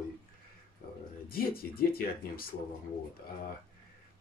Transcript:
Дети, дети, одним словом, вот. А